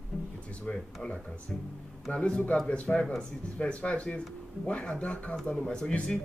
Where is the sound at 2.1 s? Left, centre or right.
Left.